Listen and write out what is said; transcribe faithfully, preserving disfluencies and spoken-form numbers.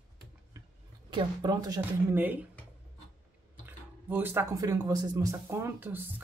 Aqui, ó, pronto, já terminei. Vou estar conferindo com vocês, mostrar quantos